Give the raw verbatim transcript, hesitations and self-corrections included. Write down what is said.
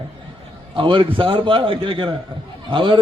அவருக்கு சார்பா நான் கேட்கிறேன். அவர்.